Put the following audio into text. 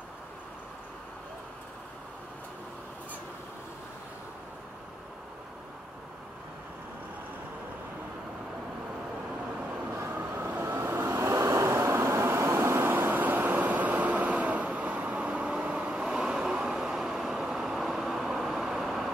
(no speech)